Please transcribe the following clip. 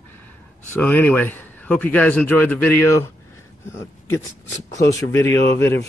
So anyway, hope you guys enjoyed the video. I'll get some closer video of it if